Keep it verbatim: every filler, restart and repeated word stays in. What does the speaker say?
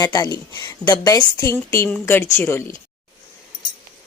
आली. The best thing team, Gadchiroli.